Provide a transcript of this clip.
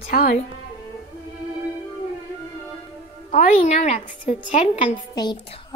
Tall. All in lam rak su chen kan sei.